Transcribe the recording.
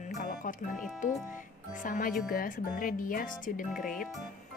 Kalau Cotman itu sama juga sebenarnya dia student grade.